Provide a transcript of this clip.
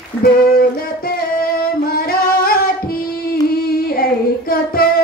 बोलतो मराठी, ऐकतो.